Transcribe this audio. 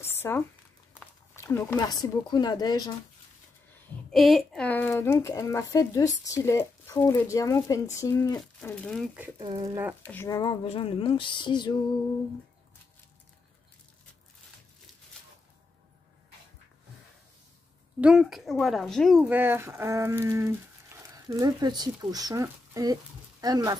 Ça. Donc merci beaucoup Nadège. Et donc elle m'a fait deux stylets pour le diamant painting. Donc là je vais avoir besoin de mon ciseau. Donc voilà, j'ai ouvert le petit pochon et elle m'a